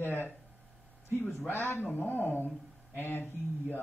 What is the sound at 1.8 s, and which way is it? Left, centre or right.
Speech, left.